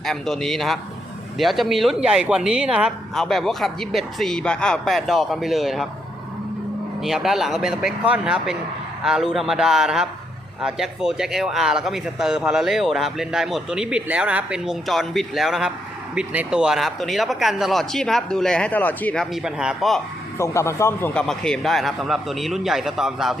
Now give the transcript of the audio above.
แอมป์ตัวนี้นะครับ เดี๋ยวจะมีรุ่นใหญ่กว่านี้นะครับ เอาแบบว่าขับ21 4บอ้าว8ดอกกันไปเลยนะครับ นี่ครับด้านหลังก็เป็น Speakon นะครับ เป็นอารูธรรมดานะครับ Jack 4 Jack LR แล้วก็มีสเตอร์ parallel นะครับ เล่นได้หมดตัวนี้บิดแล้วนะครับ เป็นวงจรบิดแล้วนะครับ บิดในตัวนะครับ ตัวนี้รับประกันตลอดชีพครับ ดูแลให้ตลอดชีพครับ มีปัญหาก็ส่งกลับมาซ่อมส่งกลับมาเคลมได้นะครับสำหรับตัวนี้รุ่นใหญ่Storm Sound.